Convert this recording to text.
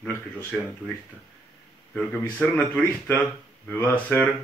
No es que yo sea naturista, pero que mi ser naturista me va a hacer